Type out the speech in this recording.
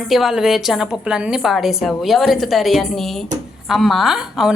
Aunty వాళ్ళు వేరుశనగపప్పులన్నీ పాడేశావు. ఎవరు ఎత్తుతారు ఇవన్నీ? అమ్మ. అవునా?